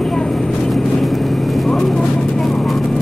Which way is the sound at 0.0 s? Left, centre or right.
Centre.